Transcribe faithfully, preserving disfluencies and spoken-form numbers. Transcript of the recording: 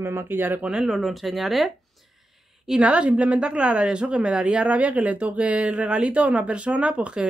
Me maquillaré con él, os lo enseñaré. Y nada, simplemente aclarar eso, que me daría rabia que le toque el regalito a una persona pues que